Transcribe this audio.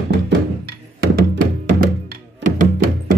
(no speech)